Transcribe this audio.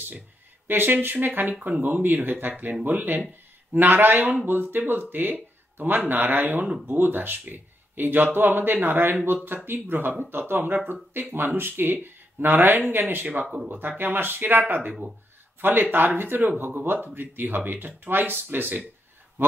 Patient শুনে খানিকক্ষণ গম্ভীর হয়ে থাকলেন, বললেন, নারায়ণ বলতে বলতে তোমার নারায়ণ বোধ আসবে। এই যত আমাদের নারায়ণ বোধটা তীব্র হবে, তত আমরা প্রত্যেক মানুষকে নারায়ণ জ্ঞানে সেবা করব, তাকে আমার সেরাটা দেব, ফলে তার ভিতরেও ভগবত বৃদ্ধি হবে। এটা টুয়াইস ব্লেসেড।